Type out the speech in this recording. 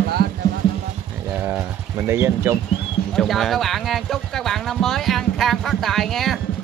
Giờ mình đi với anh Trung. Chào các bạn nha, chúc các bạn năm mới an khang phát tài nha.